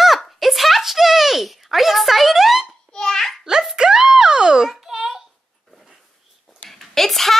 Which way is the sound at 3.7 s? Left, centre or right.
Centre.